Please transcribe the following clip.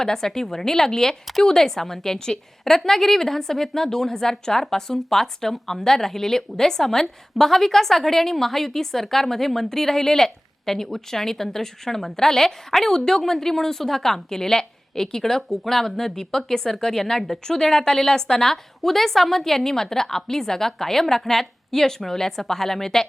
पदासाठी वर्णी लागली आहे ती उदय सामंत यांची. रत्नागिरी विधानसभेतनं 2004 पासून 5 टर्म आमदार राहिलेले उदय सामंत महाविकास आघाडी आणि महायुती सरकारमध्ये मंत्री राहिलेले आहेत. त्यांनी उच्च आणि तंत्रशिक्षण मंत्रालय आणि उद्योग मंत्री म्हणून सुद्धा काम केलेलं आहे. एकीकडे कोकणामधनं दीपक केसरकर यांना डच्चू देण्यात आलेला असताना उदय सामंत यांनी मात्र आपली जागा कायम राखण्यात यश मिळवल्याचं पाहायला मिळतंय.